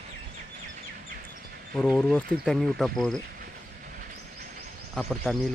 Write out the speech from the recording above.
ஒரு வருஷத்துக்கு தண்ணி விட்டால் போகுது. அப்புறம் தண்ணியில்.